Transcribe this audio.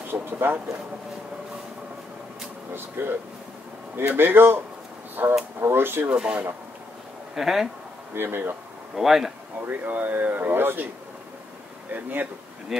Tobacco. That's good. Mi amigo, Hiroshi Robaina. Mi amigo. Robaina. Hiroshi. El nieto. El nieto.